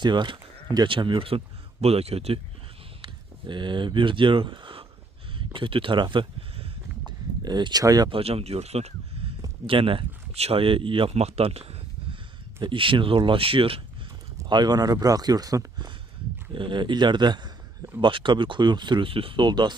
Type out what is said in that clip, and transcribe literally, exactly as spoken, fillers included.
Var. Geçemiyorsun. Bu da kötü. Ee, bir diğer kötü tarafı, e, çay yapacağım diyorsun. Gene çayı yapmaktan e, işin zorlaşıyor. Hayvanları bırakıyorsun. E, ileride başka bir koyun sürüsü, solda.